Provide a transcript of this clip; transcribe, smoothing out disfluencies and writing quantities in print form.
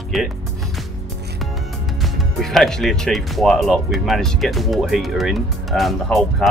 We've actually achieved quite a lot. We've managed to get the water heater in, the hole cut.